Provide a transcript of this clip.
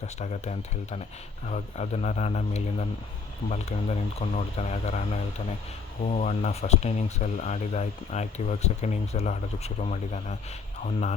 ಕಷ್ಟ ಆಗುತ್ತೆ ಅಂತ ಹೇಳ್ತಾನೆ. ಆವಾಗ ಅದನ್ನು ರಾಣ ಮೇಲಿಂದ ಬಾಲ್ಕನಿಯಿಂದ ನಿಂತ್ಕೊಂಡು ನೋಡ್ತಾನೆ. ಆಗ ರಾಣ ಹೇಳ್ತಾನೆ, ಓ ಅಣ್ಣ ಫಸ್ಟ್ ಇನ್ನಿಂಗ್ಸಲ್ಲಿ ಆಡಿದ ಆಯ್ತು, ಇವಾಗ ಸೆಕೆಂಡ್ ಇನ್ನಿಂಗ್ಸಲ್ಲೂ ಆಡೋದಕ್ಕೆ ಶುರು ಮಾಡಿದ್ದಾನೆ ಅವ್ನು. ನಾನು.